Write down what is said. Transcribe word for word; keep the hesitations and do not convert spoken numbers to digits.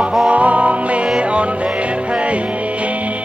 ហមមេអនដេភ័យ។